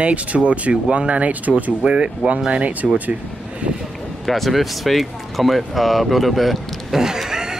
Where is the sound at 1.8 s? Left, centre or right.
Right.